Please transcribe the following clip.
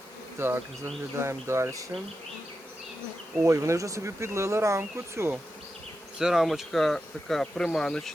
Так, заглядаємо далі. Ой, вони вже собі підлили рамку цю. Це рамочка така приманочна.